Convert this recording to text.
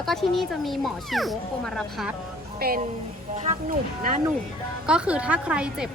แล้วก็ที่นี่จะมีหมอชีวกโกมารภัจจ์เป็นภาคหนุ่มหน้าหนุ่ม ก็คือถ้าใครเจ็บ